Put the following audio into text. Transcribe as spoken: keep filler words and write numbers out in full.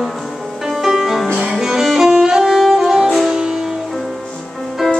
(no speech)